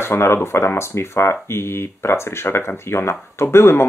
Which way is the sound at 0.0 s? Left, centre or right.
Left.